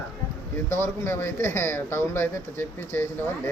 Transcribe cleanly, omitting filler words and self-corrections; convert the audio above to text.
ఇంతవరకు మేమైతే టౌన్లో అయితే ఇట్లా చెప్పి చేసిన వాళ్ళు.